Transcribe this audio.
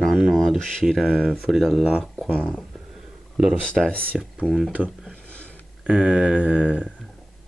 Ad uscire fuori dall'acqua loro stessi, appunto.